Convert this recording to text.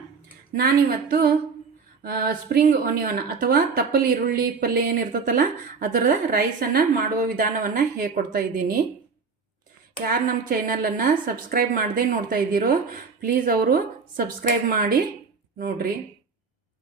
ನಾನಿವತ್ತು spring onion ಅಥವಾ ತಪ್ಪಲು ಈರುಳ್ಳಿ ಪಲ್ಯ ಏನಿರ್ತತಲ್ಲ, ಅದರ ರೈಸನ್ನು ಮಾಡುವ ವಿಧಾನವನ್ನು ಹೇಳ್ಕೊಡ್ತಾ ಇದ್ದೀನಿ. ಯಾರು ನಮ್ಮ ಚಾನಲನ್ನು ಸಬ್ಸ್ಕ್ರೈಬ್ ಮಾಡದೆ ನೋಡ್ತಾ ಇದ್ದೀರೋ, ಪ್ಲೀಸ್ ಅವರು ಸಬ್ಸ್ಕ್ರೈಬ್ ಮಾಡಿ ನೋಡಿರಿ.